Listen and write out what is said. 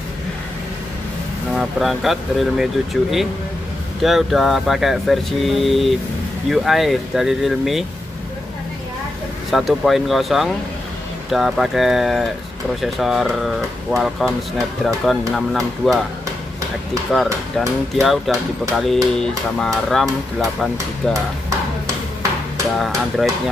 Nama perangkat Realme 7i. Dia udah pakai versi UI dari Realme 1.0, udah pakai prosesor Qualcomm Snapdragon 662 octa-core, dan dia udah dibekali sama RAM 8 GB. Udah Androidnya.